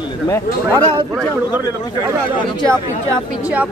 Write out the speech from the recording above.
मैं अरे पीछे आप, पीछे आप, पीछे आप।